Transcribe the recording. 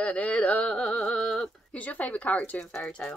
It up. Who's your favourite character in Fairy Tail?